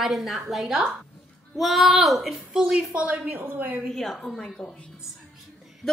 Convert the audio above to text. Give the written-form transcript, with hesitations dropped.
In that later. Whoa, it fully followed me all the way over here. Oh my gosh, it's so cute. The